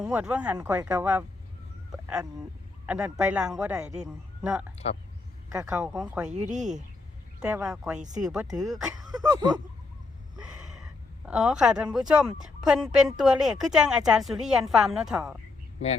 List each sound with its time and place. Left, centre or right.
0.0 s a woman's voice: centre
2.8 s a woman's voice: centre
6.3 s speech: right
7.3 s a woman's voice: centre
7.9 s speech: right
8.2 s a woman's voice: centre
9.2 s speech: centre
11.3 s a woman's voice: centre